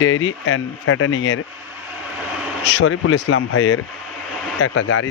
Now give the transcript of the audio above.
Dairy and ফ্যাটেনিংয়ের Shariful Islam ভাইয়ের একটা গাড়ি।